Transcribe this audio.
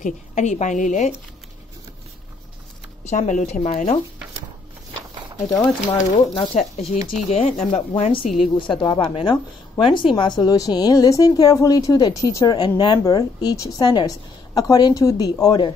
Okay အဲ့ဒီအပိုင်းလေးလည်းရမယ်လို့ထင်ပါတယ်နော်။အဲ့တော့ကျမတို့နောက်ထပ်အရေးကြီးတဲ့ number 1C လေးကိုဆက်သွားပါမယ်နော်။ 1C မှာဆိုလို့ရှိရင် listen carefully to the teacher and number each sentence according to the order.